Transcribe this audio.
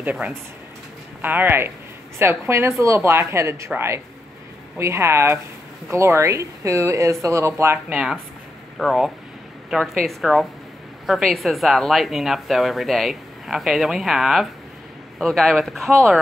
The difference. All right. So Quinn is a little black-headed tri. We have Glory, who is the little black mask girl, dark face girl. Her face is lightening up though every day. Okay, then we have a little guy with a collar.